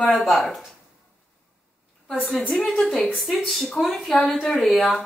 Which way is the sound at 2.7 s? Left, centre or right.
Centre.